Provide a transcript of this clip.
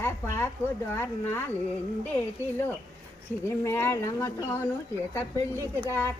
పాకు దోర్నాలు ఎండేటిలో సిరిమేళముతోను సీత పెళ్ళికి రాక.